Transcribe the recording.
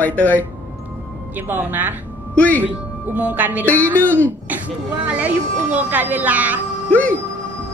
เตย อย่าบอกนะ เฮ้ย อุโมงค์การเวลา ตีหนึ่ง ว่าแล้วอยู่อุโมงค์การเวลา เฮ้ย